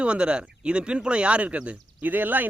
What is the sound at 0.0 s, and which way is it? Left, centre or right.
Speech, right.